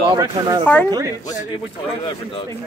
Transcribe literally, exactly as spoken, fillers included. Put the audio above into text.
Lava come out of Pardon? What's the deepest hole you ever dug?